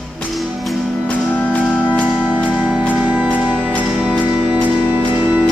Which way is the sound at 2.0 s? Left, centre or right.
Right.